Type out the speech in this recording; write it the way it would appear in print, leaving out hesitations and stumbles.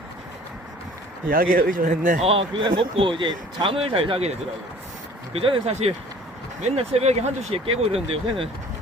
약에 의존했네. 아, 그래 먹고 이제 잠을 잘 자게 되더라고. 그전에 사실 맨날 새벽에 한두 시에 깨고 이러는데 요새는.